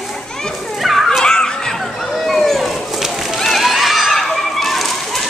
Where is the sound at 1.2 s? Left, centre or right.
Centre.